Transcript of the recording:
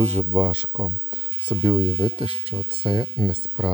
Дуже важко собі уявити, що це не.